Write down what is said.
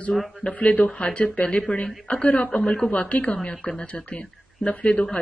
नफले दो हाजत पहले पढ़ें। अगर आप अमल को वाकई कामयाब करना चाहते हैं, नफले दो।